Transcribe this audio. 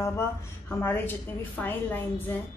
अलावा हमारे जितने भी फाइन लाइंस हैं।